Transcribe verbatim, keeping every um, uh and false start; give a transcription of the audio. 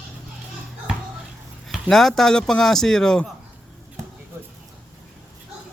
Natalo pa nga zero.